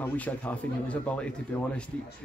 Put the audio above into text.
I wish I had half of Neilly's ability, to be honest.